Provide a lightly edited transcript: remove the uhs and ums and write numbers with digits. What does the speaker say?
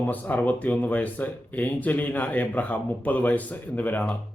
Thomas 61 വയസ്സ്, Angelina Abraham 30 വയസ്സ് എന്നിവരാണ്.